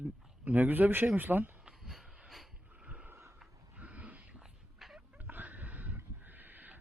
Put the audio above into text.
Ne güzel bir şeymiş lan.